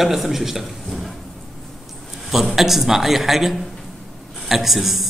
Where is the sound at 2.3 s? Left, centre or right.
Centre.